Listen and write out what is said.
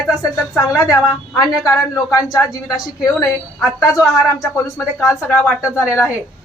असेल तर चांगला द्यावा, अन्य कारण लोकांच्या जीविताशी खेळू नये. आत्ता जो आहार आमच्या पलूसमध्ये काल सगळा वाटप झालेला आहे.